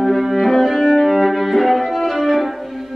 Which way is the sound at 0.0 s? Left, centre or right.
Centre.